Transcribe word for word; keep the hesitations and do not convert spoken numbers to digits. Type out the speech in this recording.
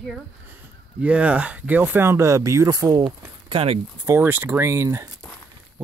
Here? Yeah, Gail found a beautiful kind of forest green.